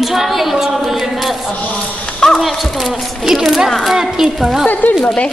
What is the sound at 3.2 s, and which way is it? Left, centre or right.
A woman's voice, centre.